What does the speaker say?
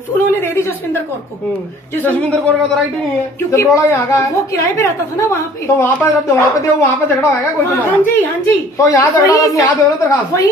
उन्होंने दे दी जसविंदर कौर को। जसविंदर कौर का तो राइट ही नहीं है, क्योंकि रोला यहाँ का है। वो किराए पे रहता था ना वहाँ पे, तो वहाँ पे दो, वहाँ पे झगड़ा होगा कोई तुम्हारा? हाँ जी, हाँ जी। तो यहाँ झगड़ा यहाँ दो ना दरखास्त। वहीं।